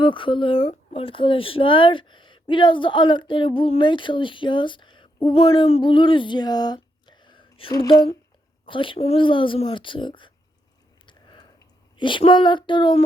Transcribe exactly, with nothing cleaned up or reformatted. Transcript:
Bakalım arkadaşlar. Biraz da anahtarı bulmaya çalışacağız. Umarım buluruz ya. Şuradan kaçmamız lazım artık. Hiç mi anahtar olmaz?